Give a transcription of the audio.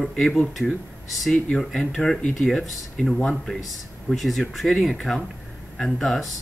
You're able to see your entire ETFs in one place, which is your trading account, and thus